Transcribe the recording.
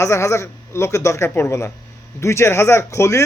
হাজার হাজার লোকের দরকার পড়বে না, 2-4 হাজার খলিল।